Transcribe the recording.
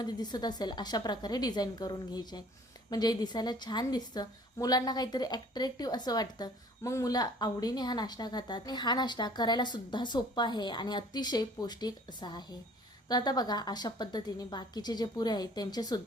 दिसत असेल अशा प्रकारे डिझाईन करून घ्यायचे, म्हणजे दिसायला छान दिसतं, मुलांना काहीतरी ॲट्रॅक्टिव्ह असं वाटतं, मग मुलं आवडीने हा नाश्ता खातात. आणि हा नाश्ता करायला सुद्धा सोपा आहे आणि अतिशय पौष्टिक असा आहे. तर आता बघा, अशा पद्धतीने बाकीचे जे पुरे आहेत त्यांचे सुद्धा.